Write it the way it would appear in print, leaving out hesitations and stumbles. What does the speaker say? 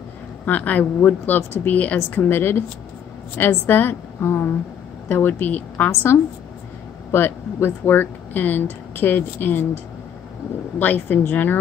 I would love to be as committed as that. That would be awesome. But with work and kid and life in general,